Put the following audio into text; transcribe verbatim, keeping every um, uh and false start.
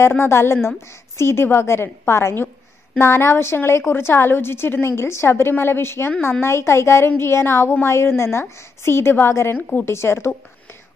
ചേർന്നതല്ലെന്നും C Divakaran പറഞ്ഞു. നാനാവശങ്ങളെക്കുറിച്ച് ആലോചിച്ചിരുന്നെങ്കിൽ ശബരിമല വിഷയം നന്നായി കൈകാര്യം ചെയ്യാനാവുമായിരുന്നെന്ന് സി ദിവാകരൻ കൂട്ടിച്ചേർത്തു.